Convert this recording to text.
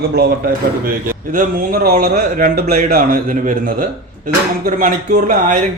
Blower ടൈപ്പായിട്ട് ഉപയോഗിക്കാം. ഇത് 3 roller 2 ബ്ലേഡാണ് ഇതിന് വരുന്നത്. ഇത് നമുക്കൊരു മണിക്കൂറിൽ 1000.